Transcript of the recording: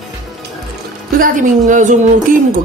Thực ra thì mình dùng kim của.